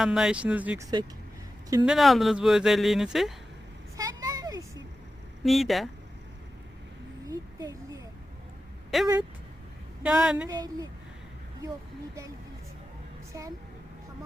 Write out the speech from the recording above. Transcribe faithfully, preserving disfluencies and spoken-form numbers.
Anlayışınız yüksek. Kimden aldınız bu özelliğinizi? Sen nerelisin? Niğde. Niğdeli. Evet. Yani. Niğdeli. Yok, Niğdeli değilsin. Sen.